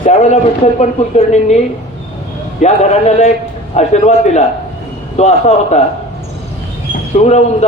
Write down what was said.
त्यावेळेला विठ्ठलपंत कुलकर्णींनी या घराण्याला एक आशीर्वाद दिला, तो असा होता: शूर.